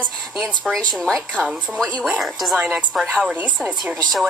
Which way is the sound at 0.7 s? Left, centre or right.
Centre.